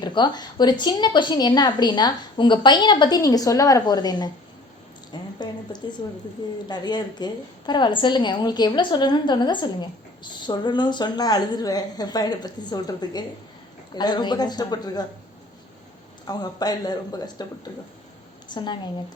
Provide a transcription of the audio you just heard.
இருக்கோம். ஒரு சின்ன கொஷின் என்ன அப்படின்னா, உங்க பையனை பத்தி நீங்க சொல்ல வர போறது என்ன? என் பையனை பற்றி சொல்கிறதுக்கு நிறைய இருக்குது. பரவாயில்ல, சொல்லுங்க. உங்களுக்கு எவ்வளவு சொல்லணும்னு தோணுதோ சொல்லுங்க. சொல்லணும் சொன்னால் அழுதுருவேன் என் பையனை பற்றி சொல்கிறதுக்கு. ஏன்னா ரொம்ப கஷ்டப்பட்டிருக்கான். அவங்க அப்பா இல்லை, ரொம்ப கஷ்டப்பட்டிருக்கான். சொன்னாங்க எங்க.